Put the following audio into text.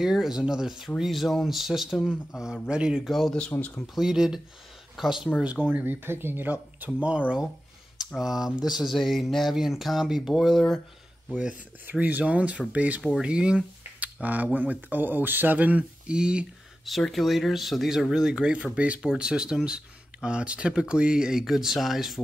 Here is another three-zone system ready to go. This one's completed. Customer is going to be picking it up tomorrow. This is a Navien Combi boiler with three zones for baseboard heating. I went with 007E circulators, so these are really great for baseboard systems. It's typically a good size for